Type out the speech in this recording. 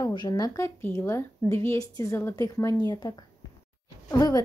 Уже накопила 200 золотых монеток. Вывод.